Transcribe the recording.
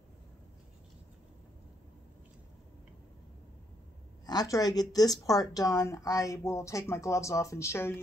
After I get this part done, I will take my gloves off and show you.